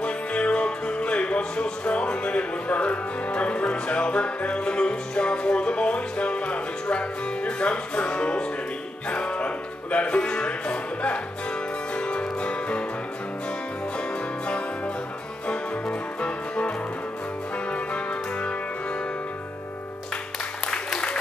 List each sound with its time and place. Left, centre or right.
0.0 s music: left
15.4 s music: left
20.6 s applause: centre